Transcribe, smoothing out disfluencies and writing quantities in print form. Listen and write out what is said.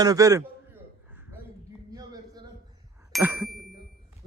Öperim. Ben dünya verseler.